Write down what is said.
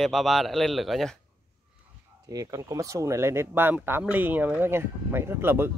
33 đã lên lửa nha. Thì con Komatsu này lên đến 38 ly nha mấy bác nha. Máy rất là bự.